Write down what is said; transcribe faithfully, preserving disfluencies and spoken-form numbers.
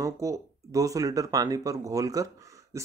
को दो सौ लीटर पानी पर घोलकर।